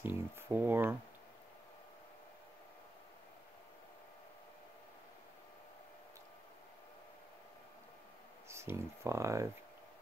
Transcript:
Scene 4. Scene 5.